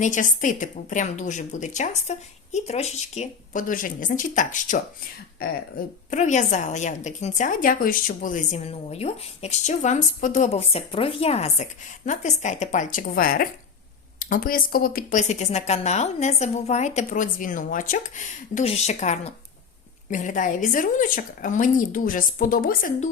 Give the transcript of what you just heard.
Не частити, бо прям дуже буде часто, і трошечки по довжині. Значить так, що пров'язала я до кінця. Дякую, що були зі мною. Якщо вам сподобався пров'язик, натискайте пальчик вверх. Обов'язково підписуйтесь на канал, не забувайте про дзвіночок. Дуже шикарно виглядає візеруночок. Мені дуже сподобався.